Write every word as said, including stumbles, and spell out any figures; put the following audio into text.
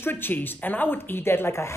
Cheese, and I would eat that like a